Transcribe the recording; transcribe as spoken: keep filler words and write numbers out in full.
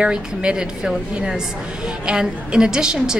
Very committed Filipinas. And in addition to